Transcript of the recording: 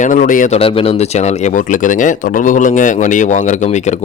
சேனலுடைய தொடர்பு வந்து சேனல் எபோட்டில் இருக்குதுங்க. தொடர்பு கொள்ளுங்க. உங்கள் வண்டியை வாங்குறதுக்கும் விற்கிறக்கும்.